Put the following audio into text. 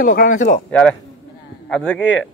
ꯈꯔ ꯅꯛꯁꯤꯜꯂꯣ꯫ ꯌꯥꯔꯦ꯫ ꯑꯗꯨꯗꯒꯤ꯫